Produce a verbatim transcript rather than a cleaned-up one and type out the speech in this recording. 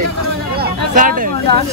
साठ।